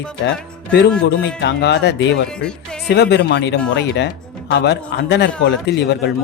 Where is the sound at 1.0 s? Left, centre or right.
Left.